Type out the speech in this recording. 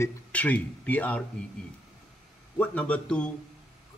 Tree, T-R-E-E. Word number two,